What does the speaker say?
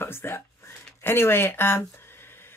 Post that. Anyway,